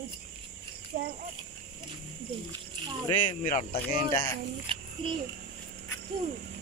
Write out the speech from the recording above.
రే మీరు అడ్డగా ఏంటా? 3, 2.